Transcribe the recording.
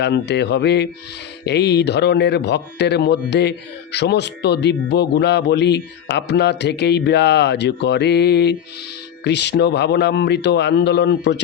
জানতে হবে। এই ধরনের ভক্তের মধ্যে সমস্ত দিব্য গুণাবলী আপনা থেকেই বিরাজ করে। কৃষ্ণ ভাবনামৃত আন্দোলন।